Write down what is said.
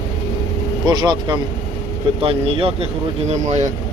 По жаткам питань ніяких вроді немає.